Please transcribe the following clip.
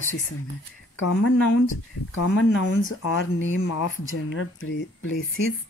System है। Common nouns are name of general places.